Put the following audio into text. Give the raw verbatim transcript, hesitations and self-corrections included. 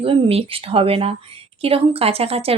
Mixed হবে না, কীরকম কাঁচা কাঁচা।